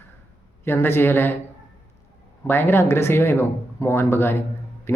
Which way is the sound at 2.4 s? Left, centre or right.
Left.